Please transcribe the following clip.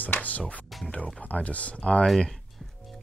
Stuff is so fucking dope. I